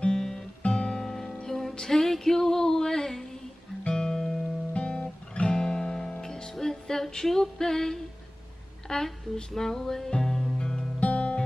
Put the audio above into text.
It won't take you away. 'Cause without you, babe, I lose my way.